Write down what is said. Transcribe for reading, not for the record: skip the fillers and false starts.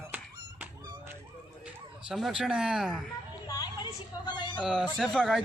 ಸಂರಕ್ಷಣೆ ಸೇಫಾಗಿ ಆಯ್ತು.